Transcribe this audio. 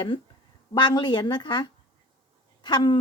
ญ บางเหรียญนะคะ ทำ